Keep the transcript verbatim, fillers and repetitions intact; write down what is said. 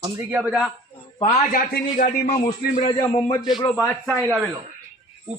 સમજી ગયા બધા? પાંચ હાથીની ગાડીમાં મુસ્લિમ રાજા મોહમ્મદ બેગડો બાદશાહ લાવેલો.